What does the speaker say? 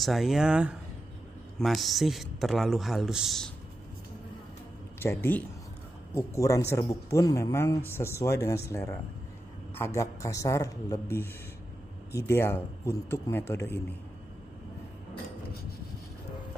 Saya masih terlalu halus. Jadi ukuran serbuk pun memang sesuai dengan selera. Agak kasar lebih ideal untuk metode ini.